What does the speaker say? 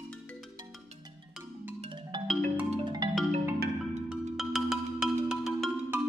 (no speech)